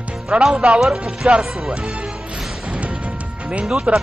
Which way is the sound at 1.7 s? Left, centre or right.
Centre.